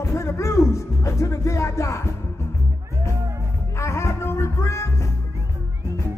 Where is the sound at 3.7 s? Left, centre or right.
Left.